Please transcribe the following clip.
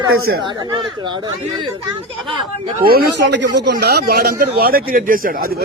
పెట్టేశారు. పోలీసు వాళ్ళకి ఇవ్వకుండా వాడంతా వాడే క్రియేట్ చేశాడు అది.